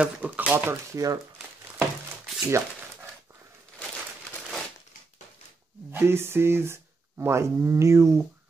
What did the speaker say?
Have a cutter here. Yeah. This is my new